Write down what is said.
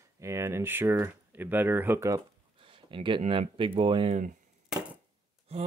and ensure a better hookup and getting that big boy in.